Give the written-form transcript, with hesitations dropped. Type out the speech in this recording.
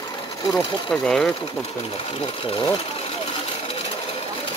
꿀 호떡을 굽고 있습니다. 꿀호떡.